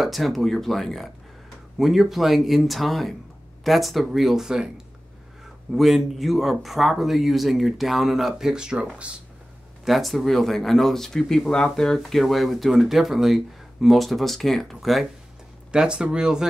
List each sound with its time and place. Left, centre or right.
0.0 s speech: centre
5.7 s speech: centre
9.8 s speech: centre
12.0 s speech: centre
15.7 s speech: right